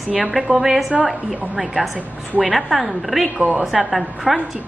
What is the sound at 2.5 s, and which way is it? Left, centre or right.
Speech, centre.